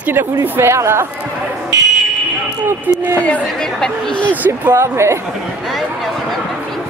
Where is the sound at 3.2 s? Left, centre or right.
Left.